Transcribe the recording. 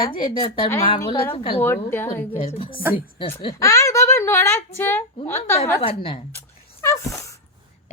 এটা তার মা বলেছে কালকে ভোট দেওয়া হয়ে গেছে। পরীক্ষার পাশে। আর বাবা নড়াচ্ছে। কোনো ব্যাপার না।